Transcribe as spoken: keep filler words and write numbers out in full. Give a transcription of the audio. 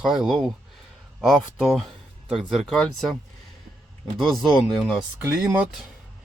High, low, авто, так, дзеркальця. Двозонний у нас клімат.